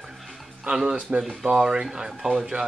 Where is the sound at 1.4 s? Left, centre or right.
Right.